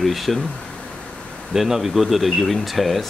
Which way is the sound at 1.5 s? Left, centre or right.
Centre.